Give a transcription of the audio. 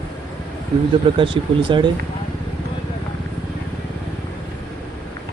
विविध प्रकारची फुलझाडे.